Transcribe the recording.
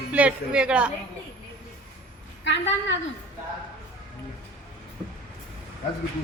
Plate वेगळा. कांदा आण ना अजून. आज किती?